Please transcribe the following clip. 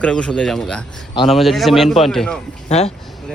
করে গোসল দিয়ে যাবো গা। এখন আমরা যাচ্ছি মেন পয়েন্টে। হ্যাঁ।